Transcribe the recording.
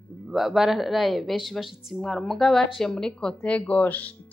Bararaye benshi bashitse Imwaro, mugabo baciye muri côté gauche.